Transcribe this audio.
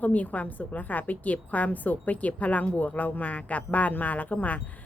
ก็มีความสุขแล้วค่ะ ไปเก็บความสุขไปเก็บพลังบวกเรามากลับบ้านมาแล้วก็มา